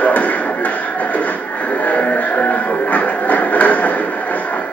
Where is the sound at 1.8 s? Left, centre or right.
Left.